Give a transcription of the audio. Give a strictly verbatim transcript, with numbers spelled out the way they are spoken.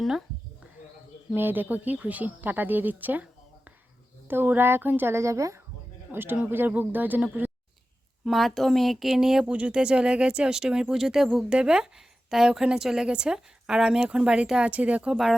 মেয়ে দেখো কি খুশি, টাটা দিয়ে দিচ্ছে। তো ওরা এখন চলে যাবে অষ্টমী পূজার ভোগ দেওয়ার জন্য। পুজো মা তো মেয়েকে নিয়ে পুজোতে চলে গেছে, অষ্টমীর পুজোতে ভোগ দেবে, তাই ওখানে চলে গেছে। আর আমি এখন বাড়িতে আছি। দেখো।